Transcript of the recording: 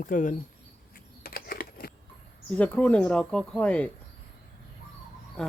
เกิน อีกสักครู่หนึ่งเราก็ค่อย